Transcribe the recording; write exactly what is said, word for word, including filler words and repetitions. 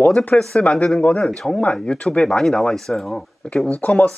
워드프레스 만드는 거는 정말 유튜브에 많이 나와 있어요. 이렇게 우커머스.